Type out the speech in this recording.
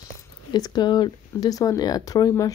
It's called this one, yeah, three.